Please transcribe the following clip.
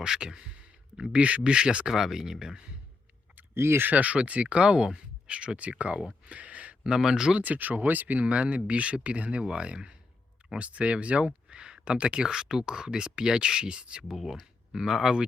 Трошки. Більш яскравий ніби. І ще що цікаво, на маньчжурці чогось він в мене більше підгниває. Ось це я взяв. Там таких штук десь 5-6 було. На.